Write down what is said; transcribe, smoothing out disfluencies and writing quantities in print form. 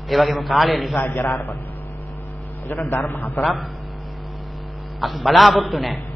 ඒ වගේම කාලය නිසා ජරාටපත් වෙනවා. එතකොට ධර්ම හතරක් අපි බලාපොරොත්තු නෑ.